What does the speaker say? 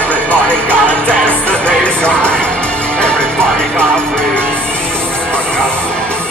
Everybody got a destination. Everybody got a place.